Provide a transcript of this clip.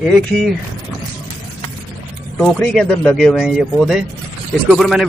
एक ही टोकरी के अंदर लगे हुए हैं ये पौधे। इसके ऊपर मैंने।